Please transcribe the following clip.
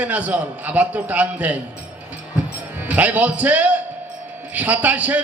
না জল, আবার তো টান দেয়। তাই বলছে 27শে।